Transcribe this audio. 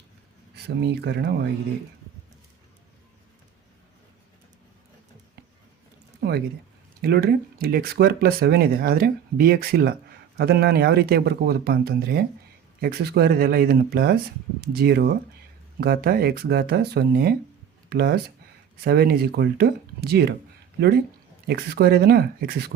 ಸಮೀಕರಣವಾಗಿದೆ. ಇಲ್ಲಿ ನೋಡ್ರಿ, ಇಲ್ಲಿ X square plus 7 ಇದೆ, ಆದರೆ ಬಿ ಎಕ್ಸ್ ಇಲ್ಲ. ಅದನ್ನು ನಾನು ಯಾವ ರೀತಿಯಾಗಿ ಬರ್ಕೋಬೋದಪ್ಪ ಅಂತಂದರೆ, ಎಕ್ಸ್ ಸ್ಕ್ವೇರ್ ಇದೆಲ್ಲ, ಇದನ್ನು ಪ್ಲಸ್ 0 ಘಾತ ಎಕ್ಸ್ ಘಾತ 0 plus 7 is equal to 0. ನೋಡಿ, ಎಕ್ಸ್ ಸ್ಕ್ವೇರ್ ಇದನ್ನು ಎಕ್ಸ್ ಸ್ಕ್ವೇರ್.